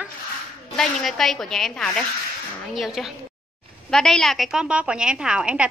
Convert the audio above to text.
Đây những cái cây của nhà em Thảo đây. Đó, nhiều chưa? Và đây là cái combo của nhà em Thảo, em đặt.